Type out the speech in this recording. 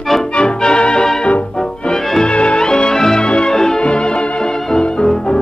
(no speech)